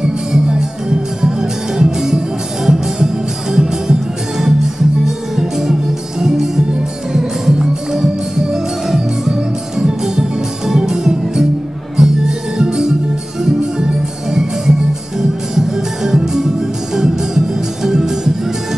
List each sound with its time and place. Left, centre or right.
0.0 s music: centre